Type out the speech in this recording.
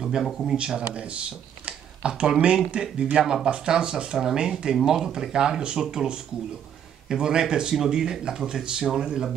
Dobbiamo cominciare adesso. Attualmente viviamo abbastanza stranamente in modo precario sotto lo scudo e vorrei persino dire la protezione della